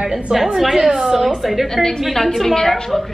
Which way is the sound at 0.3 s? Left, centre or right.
Right.